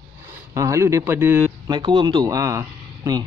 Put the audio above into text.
Halus daripada microworm tu. Ni.